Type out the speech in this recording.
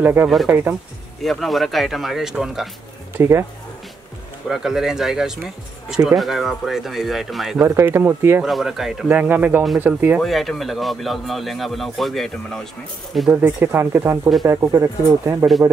लगा work item, ये अपना वर्क का आइटम आ गया स्टोन का, ठीक है। पूरा कलर रेंज आएगा इसमें, स्टोन लगा हुआ पूरा एकदम हेवी आइटम आएगा। वर्क आइटम होती है, पूरा वर्क का आइटम, लहंगा में गाउन में चलती है, कोई आइटम में लगाओ, ब्लाउज बनाओ, लहंगा बनाओ, कोई भी आइटम बनाओ इसमें। इधर देखिए थान के थान पूरे पैक होकर रखे हुए होते हैं, बड़े बड़े।